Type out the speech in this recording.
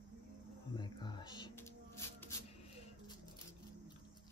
Oh my gosh.